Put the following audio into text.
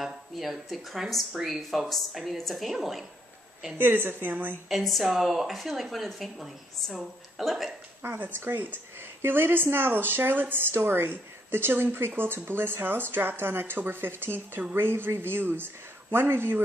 You know, the Crimespree folks, I mean, it's a family. And it is a family. And so I feel like one of the family. So I love it. Wow, that's great. Your latest novel, Charlotte's Story, the chilling prequel to Bliss House, dropped on October 15th to rave reviews. One reviewer